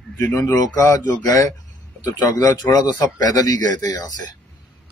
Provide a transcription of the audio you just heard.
जिन्होंने रोका, जो गए, जब चौकीदार छोड़ा तो सब पैदल ही गए थे यहाँ से।